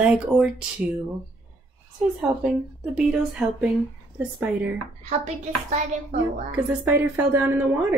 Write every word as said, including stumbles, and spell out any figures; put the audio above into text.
Leg or two. So he's helping. The beetle's helping the spider. Helping the spider for what? Because the spider fell down in the water.